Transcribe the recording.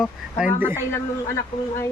Ay, hindi. Kamamatay lang nung anak kong ay.